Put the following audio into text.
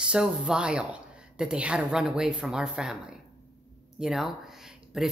So vile that they had to run away from our family, you know? But if